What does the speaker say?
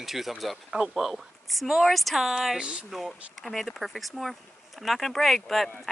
Two thumbs up. Oh, whoa. S'mores time. I made the perfect s'more. I'm not gonna brag, but